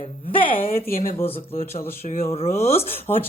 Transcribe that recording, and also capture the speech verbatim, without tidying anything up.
Evet, yeme bozukluğu çalışıyoruz. Hocam.